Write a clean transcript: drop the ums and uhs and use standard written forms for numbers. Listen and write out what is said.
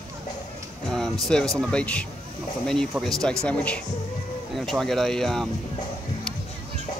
Service on the beach, off the menu, probably a steak sandwich. I'm going to try and get a